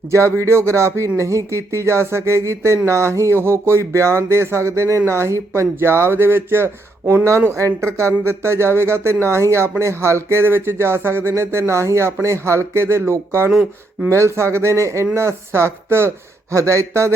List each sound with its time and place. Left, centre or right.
0.1 s speech: right
13.5 s speech: centre
14.1 s speech: right